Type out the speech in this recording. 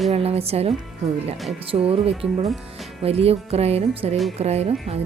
വെള്ളം വെച്ചാലും പോവില്ല. ഇപ്പോൾ ചോറ് വെക്കുമ്പോഴും വലിയ കുക്കറായാലും ചെറിയ കുക്കറായാലും.